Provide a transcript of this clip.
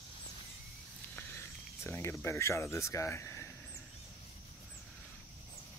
So I can get a better shot of this guy.